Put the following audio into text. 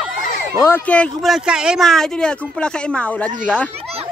Okey, kumpulan Kak Emma. Itu dia kumpulan Kak Emma. Oh, laju juga.